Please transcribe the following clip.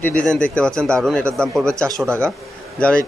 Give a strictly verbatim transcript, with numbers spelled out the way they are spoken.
একটি ডিজাইন দেখতে পাচ্ছেন দারুণ, এটার দাম পড়বে চারশো টাকা। যারা এই